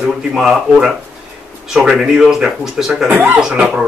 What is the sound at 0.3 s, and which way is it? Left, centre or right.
A man's voice, centre.